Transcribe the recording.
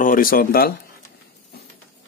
Horizontal.